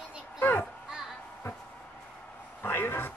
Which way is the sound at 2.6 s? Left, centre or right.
Left.